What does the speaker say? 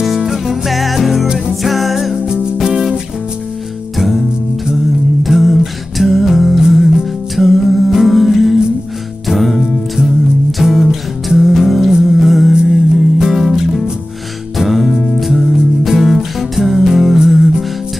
Just a matter of time. Time, time, time, time, time, time, time, time, time, time, time, time, time, time.